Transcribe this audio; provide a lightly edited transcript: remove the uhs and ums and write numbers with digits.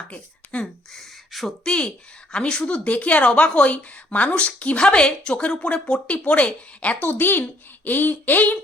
সত্যি আমি শুধু দেখে আর অবাক হই, মানুষ কিভাবে চোখের উপরে পট্টি পড়ে এতদিন এই এই।